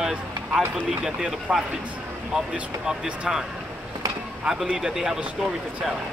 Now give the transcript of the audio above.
I believe that they're the prophets of this time. I believe that they have a story to tell.